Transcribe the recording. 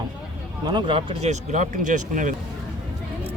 మనం గ్రాఫ్టింగ్ చేసుకునే విధానం.